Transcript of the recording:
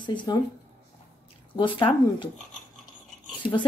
Vocês vão gostar muito. Se você